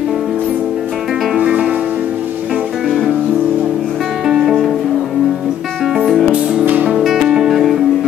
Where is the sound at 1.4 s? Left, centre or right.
Right.